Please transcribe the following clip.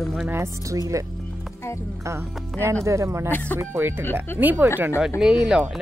മൊണാസ്ട്രിയിൽ. ആ, ഞാനിതുവരെ മൊണാസ്ട്രി പോയിട്ടില്ല. നീ പോയിട്ടുണ്ടോ? ലേയിലോ?